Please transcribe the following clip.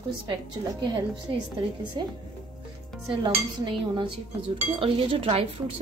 Spatula के help से इस तरीके से इसे लम्स नहीं होना चाहिए खजूर के। और ये जो ड्राई फ्रूट्स